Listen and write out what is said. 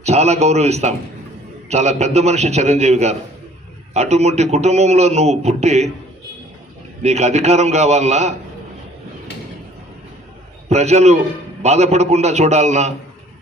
చాలా గౌరవిస్తాం. చాలా పెద్ద మనిషి చిరంజీవి గారు. అటువంటి కుటుంబంలో నువ్వు పుట్టి నీకు అధికారం కావాలన్నా, ప్రజలు బాధపడకుండా చూడాలన్నా?